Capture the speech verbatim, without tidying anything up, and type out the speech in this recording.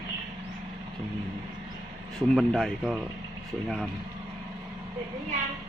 ตรง ซุ้มบันไดก็สวยงาม เสร็จหรือยัง